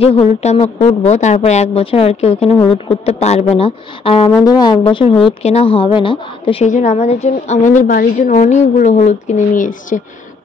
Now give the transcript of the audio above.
যে হলুদটা আমরা করবো তারপর এক বছর আর কেউ এখানে হলুদ করতে পারবে না, আর আমাদেরও এক বছর হলুদ কেনা হবে না। তো সেই জন্য আমাদের বাড়ির জন্য অনেকগুলো হলুদ কিনে নিয়ে এসছে।